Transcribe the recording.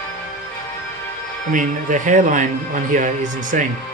I mean, the hairline on here is insane.